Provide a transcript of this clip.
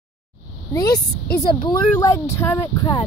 This is a blue-legged hermit crab.